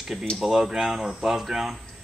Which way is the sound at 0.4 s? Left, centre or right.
Centre.